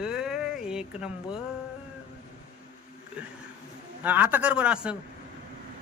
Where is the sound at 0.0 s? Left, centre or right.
Centre.